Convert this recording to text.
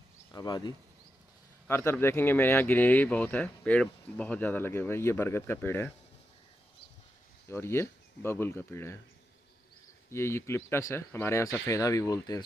आबादी। हर तरफ देखेंगे मेरे यहाँ ग्रीनरी बहुत है, पेड़ बहुत ज़्यादा लगे हुए हैं। ये बरगद का पेड़ है और ये बबूल का पेड़ है। ये यूकलिप्टस है, हमारे यहाँ सफ़ेदा भी बोलते हैं।